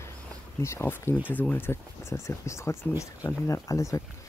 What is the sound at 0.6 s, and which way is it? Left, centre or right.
Speech, left.